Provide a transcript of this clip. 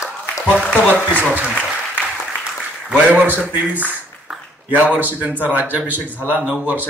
फक्त 32 वर्षांचा, वय वर्ष 23 या वर्षी त्यांचा राज्याभिषेक झाला. 9 वर्ष.